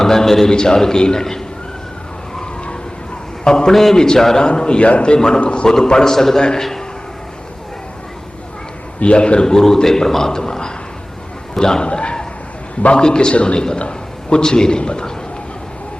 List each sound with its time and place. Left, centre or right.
0.0 s a man's voice: centre
3.4 s a sound: centre
3.7 s a man's voice: centre; by 5.6 s left
5.6 s a man's voice: centre
9.0 s a man's voice: left
9.5 s a man's voice: centre